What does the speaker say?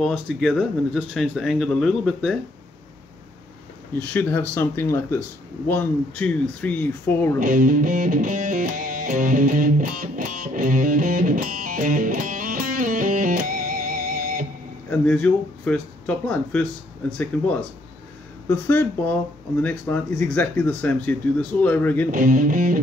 Bars together. I'm going to just change the angle a little bit there. You should have something like this. 1, 2, 3, 4. And there's your first top line, first and second bars. The third bar on the next line is exactly the same, so you do this all over again.